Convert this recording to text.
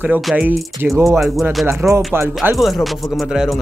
Creo que ahí llegó algunas de las ropas, algo de ropa fue que me trajeron.